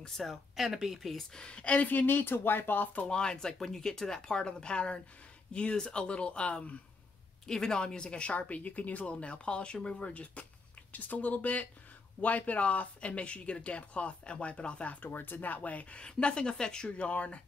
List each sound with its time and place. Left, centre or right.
0.0 s speech: centre
1.1 s speech: centre
1.9 s speech: left
3.1 s speech: centre
7.4 s speech: centre
15.1 s speech: left